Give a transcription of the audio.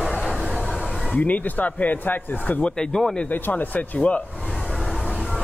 You need to start paying taxes, because what they're doing is they trying to set you up.